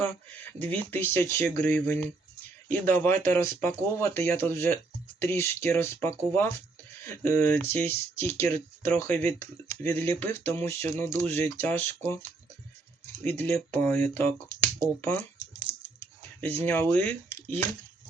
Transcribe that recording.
2000 гривень. І давайте розпаковувати. Я тут вже трішки розпакував. Цей стікер трохи відліпив, тому що, ну, дуже тяжко відліпає. Так, опа. Зняли і.